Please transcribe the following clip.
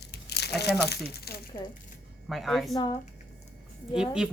I cannot see. Okay. If My eyes. not, If